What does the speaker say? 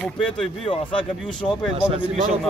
U petoj bio, a sad kad bi ušao opet, boga bi išao na.